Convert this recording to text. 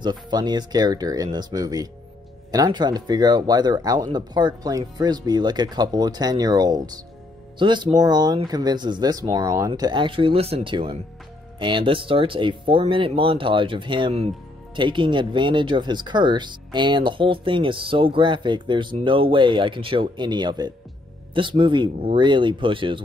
The funniest character in this movie. And I'm trying to figure out why they're out in the park playing frisbee like a couple of 10-year-olds. So this moron convinces this moron to actually listen to him. And this starts a 4-minute montage of him taking advantage of his curse, and the whole thing is so graphic there's no way I can show any of it. This movie really pushes.